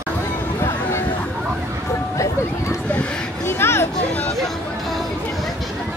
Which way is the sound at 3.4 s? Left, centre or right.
Left.